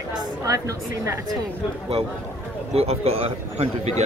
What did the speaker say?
I've not seen that at all. Well, I've got 100 videos.